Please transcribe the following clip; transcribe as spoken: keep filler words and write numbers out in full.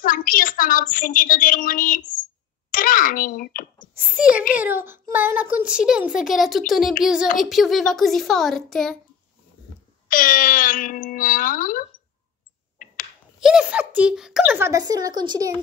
Anch'io stanotte ho sentito dei rumori strani. Sì, è vero, ma è una coincidenza che era tutto nebbioso e pioveva così forte. Ehm, no. In effetti, come fa ad essere una coincidenza?